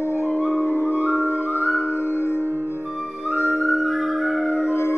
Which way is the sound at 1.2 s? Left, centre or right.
Left.